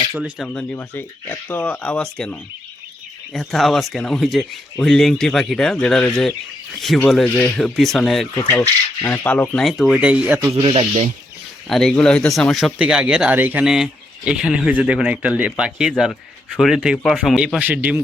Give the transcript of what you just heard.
40টার মতন ডিম আসে। এত আওয়াজ কেন, এত আওয়াজ কেন? ওই যে ওই লেংটি পাখিটা, যেটার যে কি বলে যে পিছনে কোথাও মানে পালক নাই, তো ওইটাই এত জোরে ডাক দেয়। আর এগুলো হইতেছে আমার সব থেকে আগের। আর এখানে এখানে ওই যে দেখুন একটা পাখি যার শরীর থেকে পশম, এই পাশে ডিম।